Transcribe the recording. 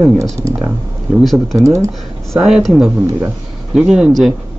신경이었습니다. 여기서부터는 sciatic nerve입니다. 여기는 이제